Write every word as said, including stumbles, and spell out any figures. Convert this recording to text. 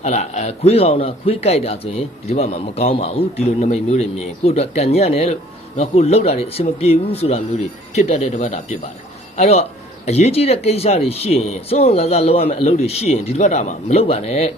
ဟလာအဲခွေးဟောင်တာခွေးကိုက်တာဆိုရင်ဒီတစ်ပတ်မှာမကောင်းပါဘူး။ဒီလိုနိမိတ်မျိုးတွေမြင်ကိုယ့်အတွက်ကံညံ့တယ်လို့နော်ကိုလုပ်တာတွေအဆင်မပြေဘူးဆိုတာမျိုးတွေဖြစ်တတ်တဲ့တစ်ပတ်တာဖြစ်ပါတယ်အဲ့တော့အရေးကြီးတဲ့ကိစ္စတွေရှိရင်စွန့်စွန့်စားစားလုပ်ရမယ့်အလုပ်တွေရှိရင်ဒီတစ်ပတ်တာမှာမလုပ်ပါနဲ့။